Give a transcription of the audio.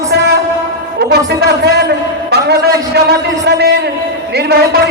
উপস্থিত আছেন বাংলাদেশ জামায়াতে ইসলামীর নির্বাহী।